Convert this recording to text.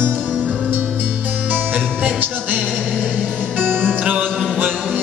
El pecho dentro de un hueco.